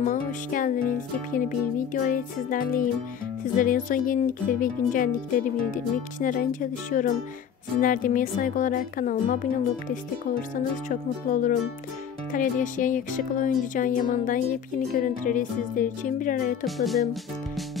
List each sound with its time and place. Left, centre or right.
0.0 s speech: left
1.9 s speech: left
16.6 s speech: centre